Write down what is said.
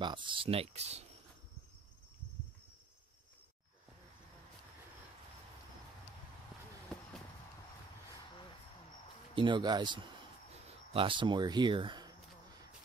About snakes. You know, guys, last time we were here,